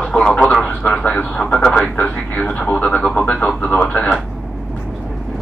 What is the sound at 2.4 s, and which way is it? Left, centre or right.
Radio, centre.